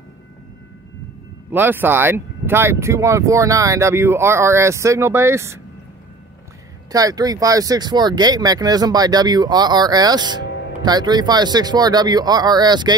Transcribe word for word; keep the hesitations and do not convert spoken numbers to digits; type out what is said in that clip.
Left side, type two one four nine W R R S signal base. Type three five six four gate mechanism by W R R S. Type three five six four W R R S gate.